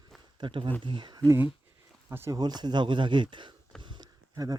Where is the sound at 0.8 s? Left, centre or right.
Right.